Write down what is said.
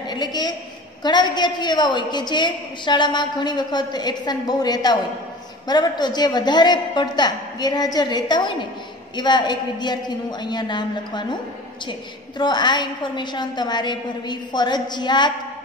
એટલે કે ઘણા વિદ્યાર્થીઓ એવા હોય કે જે શાળામાં ઘણી વખત એબસન્ટ બહુ રહેતા હોય, બરાબર? તો જે વધારે પડતા ગેરહાજર રહેતા હોય ને, એવા એક વિદ્યાર્થીનું અહીંયા નામ લખવાનું છે. મિત્રો, આ ઇન્ફોર્મેશન તમારે ભરવી ફરજિયાત.